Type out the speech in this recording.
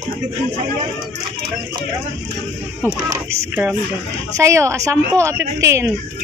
Scramble. Sa'yo, 10, 15.